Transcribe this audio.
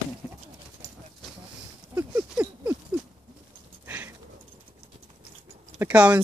A common